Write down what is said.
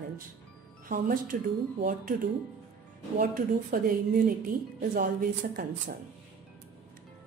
How much to do, what to do, what to do for their immunity is always a concern.